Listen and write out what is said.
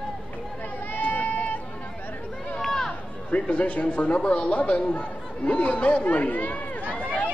Free position for number 11, Lydia Manley.